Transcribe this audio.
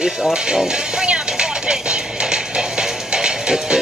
Is awesome.